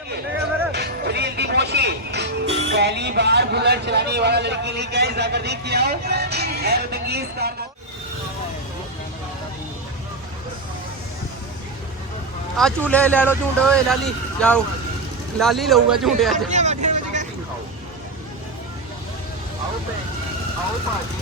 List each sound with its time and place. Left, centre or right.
0.7 s speech: right
12.5 s speech: centre
16.5 s vehicle: right